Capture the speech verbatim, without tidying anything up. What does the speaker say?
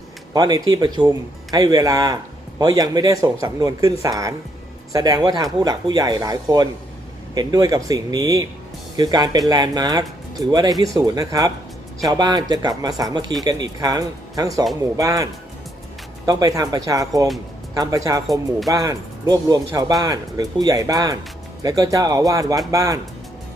เพราะในที่ประชุมให้เวลา เพราะยังไม่ได้ส่งสำนวนขึ้นศาล แสดงว่าทางผู้หลักผู้ใหญ่หลายคน เห็นด้วยกับสิ่งนี้ คือการเป็นแลนด์มาร์คถือว่าได้พิสูจน์นะครับ ชาวบ้านจะกลับมาสามัคคีกันอีกครั้ง ทั้งสองหมู่บ้าน ต้องไปทำประชาคมทำประชาคมหมู่บ้าน รวบรวมชาวบ้านหรือผู้ใหญ่บ้าน และก็เจ้าอาวาสวัดบ้าน